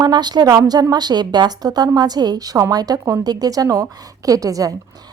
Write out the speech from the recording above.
আসলে রমজান মাসে ব্যস্ততার মাঝেই সময়টা কোন দিক দিয়ে যেন কেটে যায়।